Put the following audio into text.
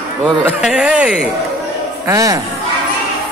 போதும். ஏய். ஆ.